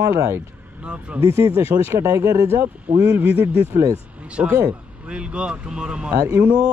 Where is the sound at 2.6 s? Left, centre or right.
Right.